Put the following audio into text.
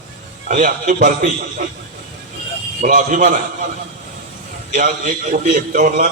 आणि आपली पार्टी, मला अभिमान आहे की आज 1 कोटी 51 लाख.